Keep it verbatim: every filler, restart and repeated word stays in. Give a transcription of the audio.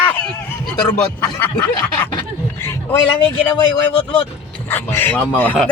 Itorbot. Way lami kinaboy, way mutmut. Mama, mama.